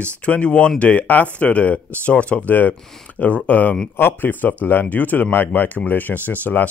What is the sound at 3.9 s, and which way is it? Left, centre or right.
Speech, left.